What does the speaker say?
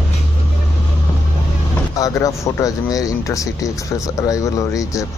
Agra Fort Ajmer intercity express arrival हो रही है जयपुर।